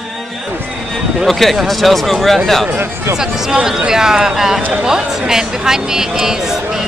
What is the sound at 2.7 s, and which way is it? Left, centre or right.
Speech, right.